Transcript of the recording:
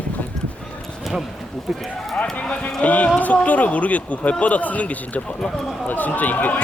사람 못 뺏겨. 이 속도를 모르겠고 발바닥 쓰는 게 진짜 빨라. 아 진짜 이게.